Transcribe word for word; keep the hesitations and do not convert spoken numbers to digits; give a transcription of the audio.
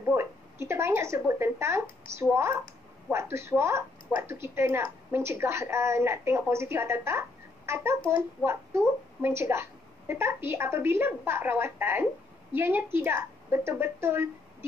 Sebut. Kita banyak sebut tentang swab, waktu swab, waktu kita nak mencegah, uh, nak tengok positif atau tak, ataupun waktu mencegah. Tetapi apabila bab rawatan, ianya tidak betul-betul.